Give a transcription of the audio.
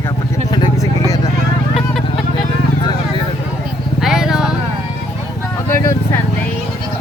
Ayan o. Overload Sundae.